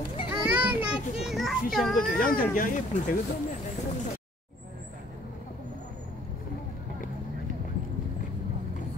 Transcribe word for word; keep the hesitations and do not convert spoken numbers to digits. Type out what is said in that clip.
아, 나 찍었어. 지시한 거죠. 양자를 그냥 예쁘면 되거든.